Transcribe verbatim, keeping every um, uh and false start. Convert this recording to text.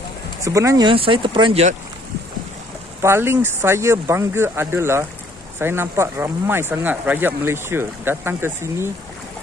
Sebenarnya saya terperanjat. Paling saya bangga adalah saya nampak ramai sangat rakyat Malaysia datang ke sini.